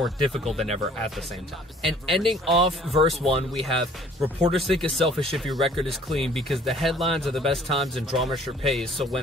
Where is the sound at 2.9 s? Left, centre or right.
Right.